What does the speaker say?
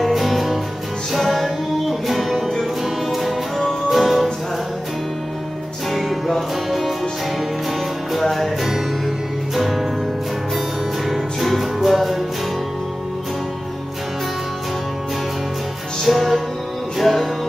ฉันยังดู รูปถ่าย ที่เรา ชิดไกล อยู่ทุกวัน ฉันยัง